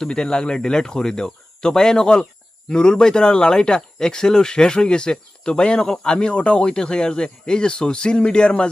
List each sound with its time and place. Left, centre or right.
0.0 s speech: centre